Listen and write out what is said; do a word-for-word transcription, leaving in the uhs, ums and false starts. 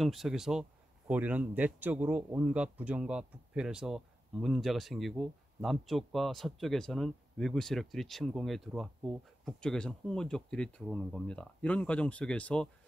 속에서 고려는 내적으로 온갖 부정과 부패에서 문제가 생기고 남쪽과 서쪽에서는 왜구 세력들이 침공해 들어왔고 북쪽에서는 홍건족들이 들어오는 겁니다. 이런 과정 속에서